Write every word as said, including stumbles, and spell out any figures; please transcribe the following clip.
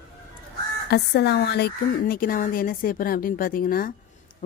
அஸ்ஸலாமு அலைக்கும். இன்றைக்கி நான் வந்து என்ன செய்ய போகிறேன் அப்படின்னு பார்த்தீங்கன்னா,